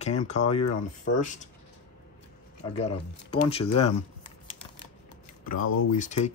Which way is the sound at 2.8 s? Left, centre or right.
Centre.